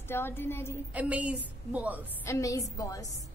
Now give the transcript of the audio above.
Extraordinary. Amaze balls. Amaze balls.